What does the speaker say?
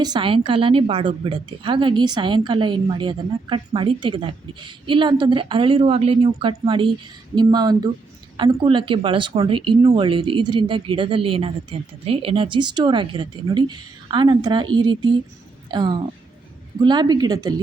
ಸಾಯಂಕಾಲನೇ ಬಾಡೋಗ್ಬಿಡುತ್ತೆ. ಹಾಗಾಗಿ ಸಾಯಂಕಾಲ ಏನು ಮಾಡಿ ಅದನ್ನು ಕಟ್ ಮಾಡಿ ತೆಗೆದಾಕ್ಬಿಡಿ. ಇಲ್ಲ ಅಂತಂದರೆ ಅರಳಿರುವಾಗಲೇ ನೀವು ಕಟ್ ಮಾಡಿ ನಿಮ್ಮ ಒಂದು ಅನುಕೂಲಕ್ಕೆ ಬಳಸ್ಕೊಂಡ್ರೆ ಇನ್ನೂ ಒಳ್ಳೆಯದು. ಇದರಿಂದ ಗಿಡದಲ್ಲಿ ಏನಾಗುತ್ತೆ ಅಂತಂದರೆ ಎನರ್ಜಿ ಸ್ಟೋರ್ ಆಗಿರುತ್ತೆ ನೋಡಿ. ಆನಂತರ ಈ ರೀತಿ ಗುಲಾಬಿ ಗಿಡದಲ್ಲಿ.